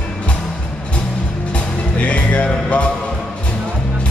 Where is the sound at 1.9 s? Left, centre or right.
Left.